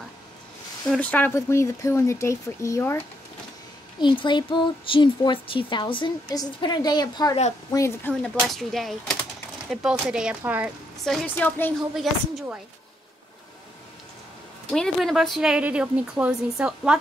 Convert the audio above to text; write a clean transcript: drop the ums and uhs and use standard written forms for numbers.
We're going to start off with Winnie the Pooh and the Day for Eeyore. Ian Claypool, June 4th, 2000. This is put a day apart of Winnie the Pooh and the Blustery Day. They're both a day apart. So here's the opening. Hope you guys enjoy. Winnie the Pooh and the Blustery Day, I did the opening closing. So a lot